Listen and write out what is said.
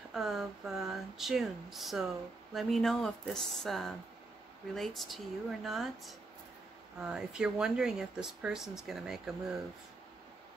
Of June. So let me know if this relates to you or not. If you're wondering if this person's going to make a move.